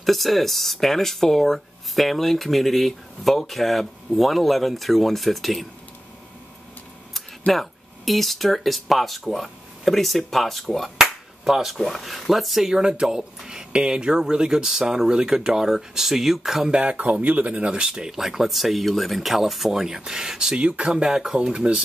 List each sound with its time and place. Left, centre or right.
0.0 s speech: centre
7.5 s speech: centre
11.0 s finger snapping: centre
11.7 s speech: centre
12.7 s speech: right
16.8 s speech: right
17.8 s speech: centre
18.1 s speech: centre
20.5 s speech: right